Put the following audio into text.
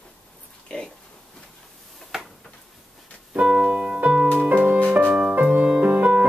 Okay.